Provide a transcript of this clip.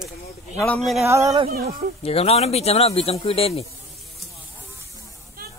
बीचम ना, बीचम क्यों डेर नहीं।